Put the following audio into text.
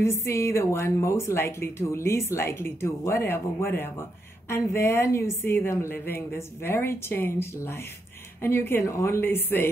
You see the one most likely to, least likely to, whatever, whatever. And then you see them living this very changed life. And you can only say,